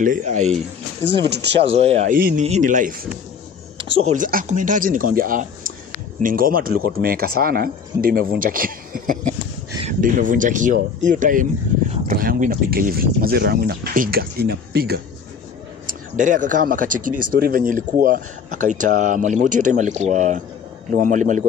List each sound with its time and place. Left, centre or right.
0.0 s speech: right
1.1 s speech: right
1.6 s speech: right
2.1 s speech: right
2.4 s speech: right
4.1 s speech: right